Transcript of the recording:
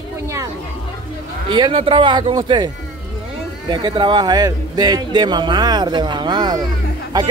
Cuñado. ¿Y él no trabaja con usted? ¿De qué trabaja él? De mamar, de mamar. ¿A qué